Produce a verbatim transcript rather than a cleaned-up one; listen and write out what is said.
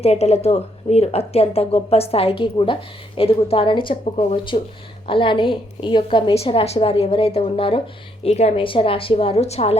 తేటలతో వీరు అత్యంత గొప్ప స్థాయికి కూడా ఎదుగుతారని చెప్పుకోవచ్చు. అలానే ఈ యొక్క మేషరాశి వారు ఎవరైతే ఉన్నారో ఇక మేషరాశి వారు చాలా.